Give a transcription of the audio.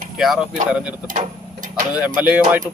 KRFB തെരഞ്ഞെടുത്തിട്ടുള്ളത്. അത് MLA-യുമായിട്ട്.